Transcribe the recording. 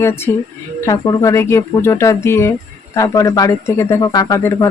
গেছি। ঠাকুর ঘরে গিয়ে পুজোটা দিয়ে তারপরে বাড়ির থেকে দেখো কাকাদের ঘরে।